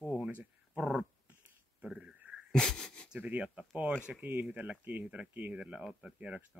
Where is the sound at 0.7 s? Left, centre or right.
Centre.